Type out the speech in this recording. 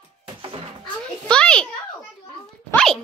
Fight! Fight!